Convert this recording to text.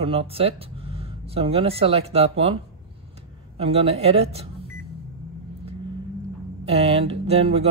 Not set. So I'm going to select that one. I'm going to edit, and then we're going